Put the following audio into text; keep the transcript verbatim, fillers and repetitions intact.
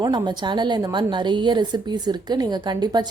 நம்ம சேனலில் இந்த மாதிரி நிறைய ரெசிபீஸ் இருக்குது. நீங்கள் கண்டிப்பாக.